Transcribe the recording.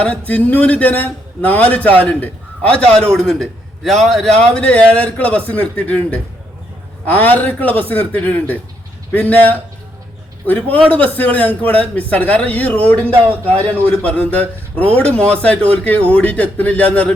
കാരണം ചിന്നൂന് തന്നെ 4 ചാലുണ്ട്, ആ ചാല് ഓടുന്നുണ്ട്. രാവിലെ 7:30-ക്കുള്ള ബസ് നിർത്തിയിട്ടുണ്ട്, 6:30-ക്കുള്ള ബസ് നിർത്തിയിട്ടുണ്ട്. പിന്നെ ഒരുപാട് ബസ്സുകൾ ഞങ്ങൾക്ക് ഇവിടെ മിസ്സാണ്. കാരണം ഈ റോഡിന്റെ കാര്യമാണ് ഓല് പറഞ്ഞത്. റോഡ് മോശമായിട്ട് ഓർക്ക് ഓടിയിട്ട് എത്തണില്ല എന്ന്.